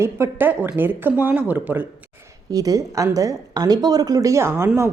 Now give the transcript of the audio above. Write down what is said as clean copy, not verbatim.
தனிப்பட்ட ஒரு நெருக்கமான ஒரு பொருள். இது அந்த அணிபவர்களுடைய ஆன்மா.